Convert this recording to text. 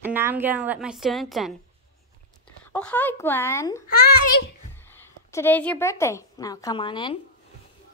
And now I'm going to let my students in. Oh, hi, Gwen. Hi. Today's your birthday. Now come on in.